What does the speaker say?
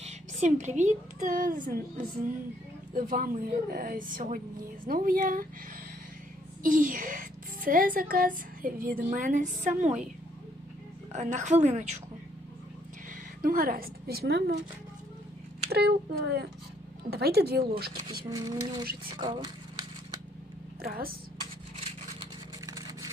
Всім привіт! З вами сьогодні знову я. І це заказ від мене самої. На хвилиночку. Ну, гаразд, візьмемо три. Давайте дві ложки візьмемо, мені вже цікаво. Раз.